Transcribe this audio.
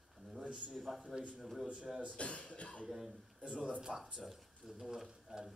And the emergency evacuation of wheelchairs, again, is another factor, there's another.